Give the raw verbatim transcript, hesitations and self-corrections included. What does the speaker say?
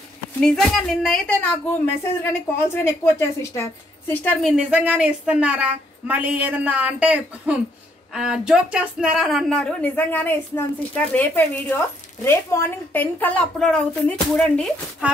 నిజంగా నిన్నైతే నాకు మెసేజ్ కానీ కాల్స్ కానీ ఎక్కువ వచ్చాయి సిస్టర్. సిస్టర్ మీరు నిజంగానే ఇస్తున్నారా, మళ్ళీ ఏదన్నా అంటే జోక్ చేస్తున్నారా అని అన్నారు. నిజంగానే ఇస్తున్నాం సిస్టర్. రేపే వీడియో, రేపు మార్నింగ్ టెన్ కల్లా అప్లోడ్ అవుతుంది, చూడండి.